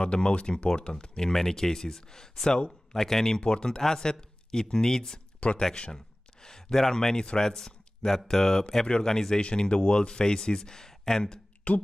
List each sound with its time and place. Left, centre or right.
0.0 s speech: left
5.4 s speech: left
5.9 s speech: centre
11.7 s speech: left